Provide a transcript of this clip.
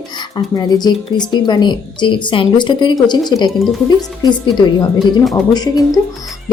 আপনাদের যে ক্রিস্পি মানে যে স্যান্ডউইচটা তৈরি করছেন সেটা কিন্তু খুবই ক্রিস্পি তৈরি হবে। সেই জন্য অবশ্যই কিন্তু।